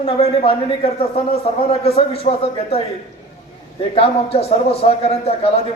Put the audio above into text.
नव्याने बांधणी करत असताना सर्वांना कसं विश्वासात घेता येईल, हे काम आमच्या सर्व सहकाऱ्यांनी त्या कालावधी.